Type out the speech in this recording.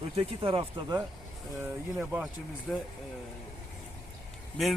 Öteki tarafta da yine bahçemizde.